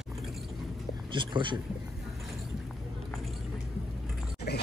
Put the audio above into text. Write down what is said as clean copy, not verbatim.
Just push it.